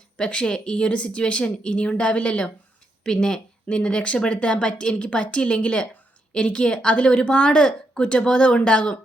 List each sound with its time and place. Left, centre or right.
0.2 s speech: left
0.9 s a woman's voice: left
3.0 s speech: left
3.7 s a woman's voice: left